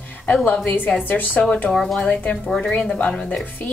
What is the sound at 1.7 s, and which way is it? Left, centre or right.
A woman's voice, centre.